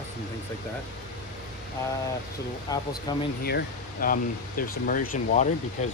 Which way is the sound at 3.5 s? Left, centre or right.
Left.